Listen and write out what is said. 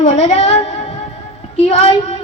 বলে দাও কি হয়?